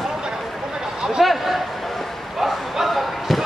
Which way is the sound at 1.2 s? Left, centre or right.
Centre.